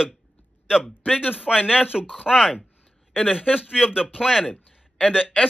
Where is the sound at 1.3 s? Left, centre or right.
Right.